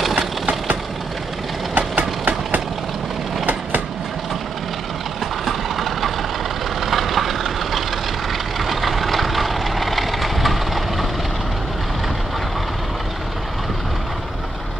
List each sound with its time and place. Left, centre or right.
1.8 s vehicle: right
5.4 s vehicle: centre